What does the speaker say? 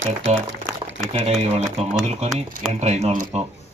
పెద్ద రిటైర్డ్ అయ్యే వాళ్ళతో మొదలుకొని ఎంటర్ అయిన వాళ్ళతో.